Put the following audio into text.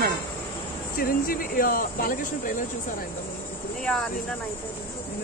Chiranjeevi Balakrishna trailer చూసారా ఇంతకుముందు? నిన్న నైట్.